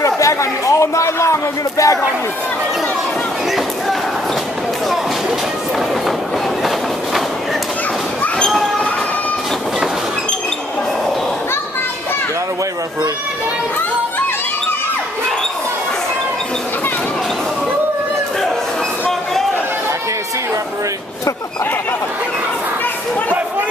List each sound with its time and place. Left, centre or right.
0.0 s a man's voice: left